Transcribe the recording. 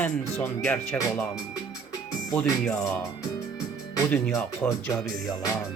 En son gerçek olan bu dünya, bu dünya koca bir yalan.